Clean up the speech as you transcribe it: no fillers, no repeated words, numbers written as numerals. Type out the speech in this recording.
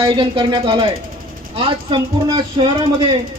आयोजन करण्यात आलं आहे. आज संपूर्ण शहरामध्ये.